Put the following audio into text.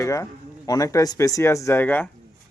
অনেকটা স্পেসিয়াস জায়গা।